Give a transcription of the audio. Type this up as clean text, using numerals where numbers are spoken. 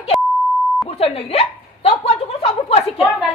ନେଇକି ରେ, ତୋ ପୁଅ ଯୋଗୁଁ ସବୁ ପୁଅ ଶିଖେ।